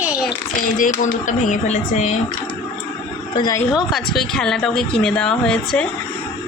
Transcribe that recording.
এই যে এই বন্দুকটা ভেঙে ফেলেছে। তো যাই হোক, আজকে ওই খেলনাটা ওকে কিনে দেওয়া হয়েছে।